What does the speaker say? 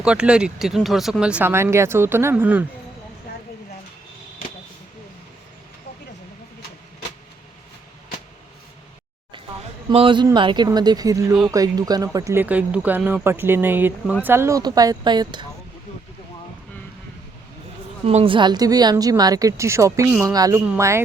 कटलरीत, तिथून थोडंसं मला सामान घ्यायचं होतं ना म्हणून. मग अजून मार्केटमध्ये फिरलो, काही दुकानं पटले, काही दुकानं पटले नाहीत. मग चाललो होतो पायत पायत. मग झालती बी आमची मार्केटची शॉपिंग. मग आलो माय.